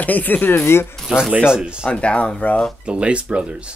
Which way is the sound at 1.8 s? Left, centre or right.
Left.